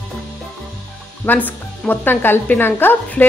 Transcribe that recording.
once మొత్తం కలిపినాక flame